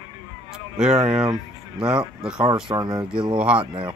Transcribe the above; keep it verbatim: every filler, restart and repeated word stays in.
There I am. No, the car's starting to get a little hot now.